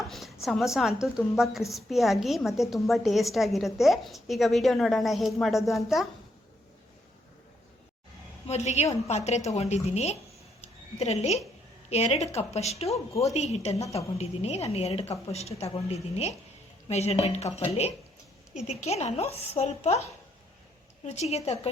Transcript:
ಸಮೋಸ ಅಂತೂ ತುಂಬ ಕ್ರಿಸ್ಪಿಯಾಗಿ ಮತ್ತು ತುಂಬ ಟೇಸ್ಟಾಗಿರುತ್ತೆ. ಈಗ ವಿಡಿಯೋ ನೋಡೋಣ ಹೇಗೆ ಮಾಡೋದು ಅಂತ. ಮೊದಲಿಗೆ ಒಂದು ಪಾತ್ರೆ ತೊಗೊಂಡಿದ್ದೀನಿ. ಇದರಲ್ಲಿ 2 ಕಪ್ಪಷ್ಟು ಗೋಧಿ ಹಿಟ್ಟನ್ನು ತಗೊಂಡಿದ್ದೀನಿ. ನಾನು 2 ಕಪ್ಪಷ್ಟು ತಗೊಂಡಿದ್ದೀನಿ ಮೆಷರ್ಮೆಂಟ್ ಕಪ್ಪಲ್ಲಿ. ಇದಕ್ಕೆ ನಾನು ಸ್ವಲ್ಪ ರುಚಿಗೆ ತಕ್ಕ.